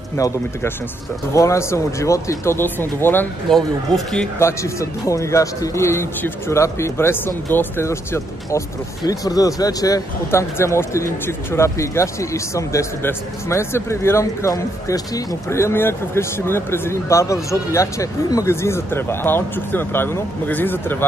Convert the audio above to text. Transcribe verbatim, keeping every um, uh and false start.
Най-удобните гащи на света. Доволен съм от живота и то доста съм доволен. Нови обувки, два чифта долни гащи и един чифт чорапи. Добре съм до следващия остров. Дори твърда да свя, че оттам като взема още един чифт чорапи и гащи и ще съм десет от десет. В момента се прибирам към вкъщи, но преди да мина към вкъщи ще мина през един барбар, защото видях, че е един магазин за трева. Буквално чухте ме правилно. Магазин за трева.